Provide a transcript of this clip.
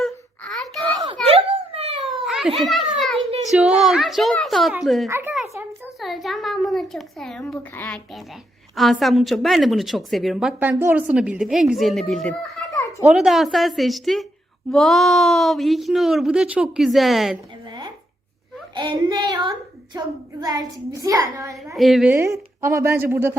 Arkadaşlar. Çok çok tatlı. Arkadaşlar bir şey söyleyeceğim. Ben bunu çok seviyorum bu karakteri. Aa, sen bunu çok, ben de bunu çok seviyorum. Bak ben doğrusunu bildim. En güzelini bildim. Onu da Ahsen seçti. Wow, İlknur bu da çok güzel. Evet. Neon çok güzel çıkmış yani öyle. Evet ama bence burada.